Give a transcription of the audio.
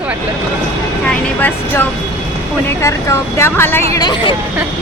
वाटलं? काही नाही, बस जॉब, पुणेकर जॉब द्या मला इकडे.